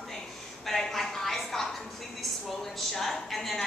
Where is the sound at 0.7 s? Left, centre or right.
Centre.